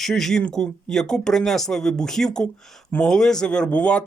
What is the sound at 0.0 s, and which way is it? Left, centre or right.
Speech, centre.